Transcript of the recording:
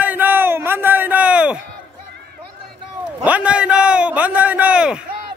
मान्दैनौ, भन्दैनौ, भन्दैनौ।